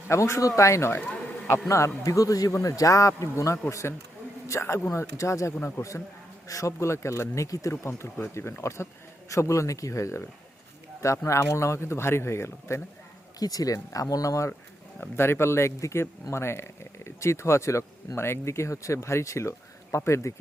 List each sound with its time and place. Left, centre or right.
0.1 s speech: left
7.7 s speech: left
13.4 s speech: left
15.0 s speech: left